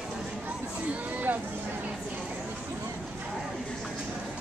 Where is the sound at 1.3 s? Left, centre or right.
Right.